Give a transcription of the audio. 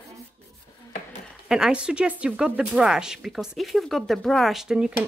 And I suggest you've got the brush, because if you've got the brush, then you can